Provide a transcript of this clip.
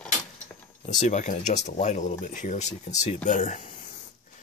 Let's see if I can adjust the light a little bit here so you can see it better.